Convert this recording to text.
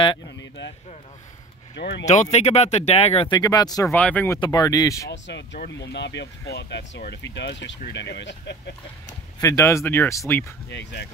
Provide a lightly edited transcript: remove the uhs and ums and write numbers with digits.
You don't need that. Fair enough. Jordan, don't think about the dagger. Think about surviving with the bardiche. Also, Jordan will not be able to pull out that sword. If he does, you're screwed anyways. If it does, then you're asleep. Yeah, exactly.